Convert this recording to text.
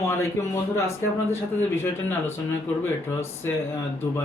আলাইকুম বন্ধুরা, আজকে আপনাদের সাথে যে বিষয়টা নিয়ে আলোচনা করবো এটা হচ্ছে দুবাই।